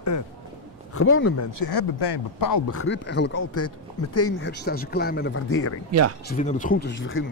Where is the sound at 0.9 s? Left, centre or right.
Left.